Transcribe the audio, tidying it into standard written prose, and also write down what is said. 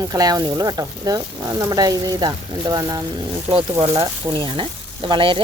കളയാവുന്നേ ഉള്ളൂ കേട്ടോ. ഇത് നമ്മുടെ ഇതാ എന്തുവാ ക്ലോത്ത് പോലുള്ള തുണിയാണ്. ഇത് വളരെ.